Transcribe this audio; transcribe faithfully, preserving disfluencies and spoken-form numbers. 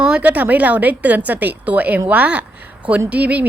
อยๆ ก็ทำให้เราได้เตือนสติตัวเองว่า คนที่ไม่มี